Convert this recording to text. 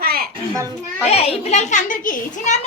ఈ పిల్లలకి అందరికి ఇచ్చినారు.